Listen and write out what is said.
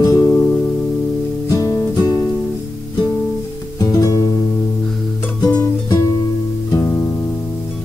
(no speech)